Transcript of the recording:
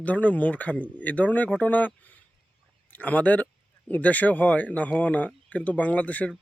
ধরনের মূর্খামি। এই ধরনের ঘটনা আমাদের দেশেও হয়, না হওয়া না, কিন্তু বাংলাদেশের।